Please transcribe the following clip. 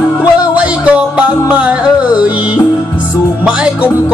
ធ្វើអ្វីក៏បានម៉ែអើយ ស៊ូម៉ែកុំ។